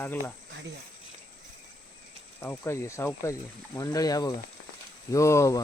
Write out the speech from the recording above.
लागला. सावकाश ये, सावकाश ये. मंडळी, हा बघा, यो.